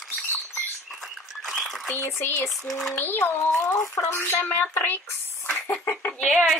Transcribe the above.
This is Neo from the Matrix. Yeah, I